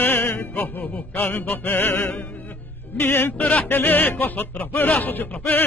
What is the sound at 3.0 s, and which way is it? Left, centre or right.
Music, left.